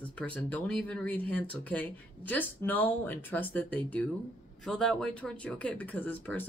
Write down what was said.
This person, don't even read hints, okay? Just know and trust that they do feel that way towards you, okay? Because this person